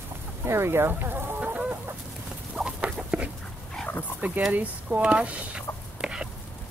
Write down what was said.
Here we go. The spaghetti squash.